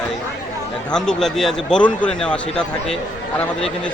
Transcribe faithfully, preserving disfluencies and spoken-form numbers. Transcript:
ধান দুবলা দিয়ে যে বরণ করে নেওয়া সেটা থাকে। আর আমাদের এখানে।